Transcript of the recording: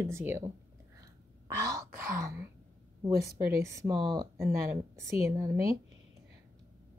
You. "I'll come," whispered a small sea anemone.